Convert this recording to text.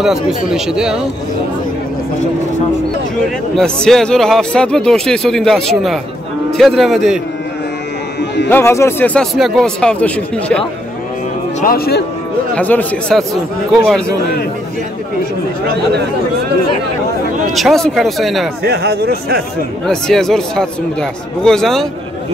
Даст гӯсоле шиде, а? На 3700 ба дошта истодин дастшуна. Тед раваде. Нам 1300 сум як гов савдо шуд инҷа. Чанд шуд? 1300 сум. Гов арзоне. Чанд сум кароса ина? 3100 сум. 3100 сум будааст. Буғоза?